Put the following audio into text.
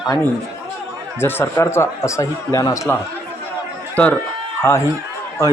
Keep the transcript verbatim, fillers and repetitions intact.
आणि जर सरकारचा असाही प्लॅन असला तर हाही.